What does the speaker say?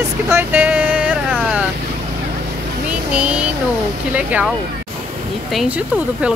Que doideira! Menino, que legal! E tem de tudo, pelo